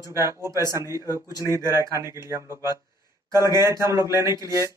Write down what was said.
चुका है, वो पैसा नहीं, कुछ नहीं दे रहा है खाने के लिए। हम लोग बात कल गए थे हम लोग लेने के लिए।